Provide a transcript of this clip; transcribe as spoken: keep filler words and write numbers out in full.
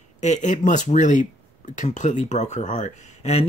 It, it must really completely broke her heart. And